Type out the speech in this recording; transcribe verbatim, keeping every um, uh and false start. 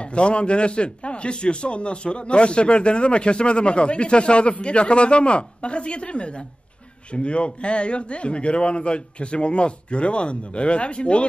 Tamam denesin. Tamam. Kesiyorsa ondan sonra nasıl Kaç sefer denedi ama kesemedi makas. Bir ben getireyim, tesadüf getireyim yakaladı ama. Makası getireyim mi evden? Şimdi yok. He yok değil mi? Şimdi görev anında kesim olmaz. Görev anında mı? Evet. Tabii şimdi Olur.